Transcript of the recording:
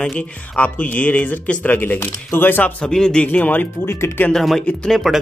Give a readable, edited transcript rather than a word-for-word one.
कि आपको ये रेजर किस तरह की लगी। तो गाइस आप सभी ने देख ली हमारी पूरी किट के अंदर हमारे इतने प्रोडक्ट।